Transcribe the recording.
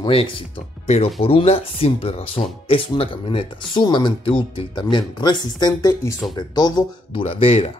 Éxito, pero por una simple razón: es una camioneta sumamente útil, también resistente y sobre todo duradera.